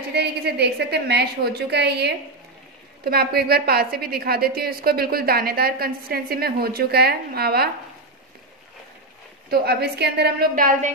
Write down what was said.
अच्छी तरीके से देख सकते हैं मैश हो चुका है ये। तो मैं आपको एक बार पास से भी दिखा देती हूँ इसको, बिल्कुल दानेदार कंसिस्टेंसी में हो चुका है मावा। तो अब इसके अंदर हम लोग डाल देंगे।